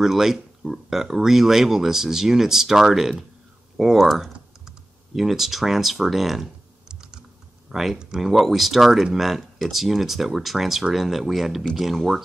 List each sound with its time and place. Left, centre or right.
0.0 s speech: centre